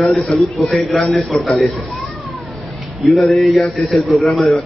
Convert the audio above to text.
De Salud posee grandes fortalezas y una de ellas es el programa de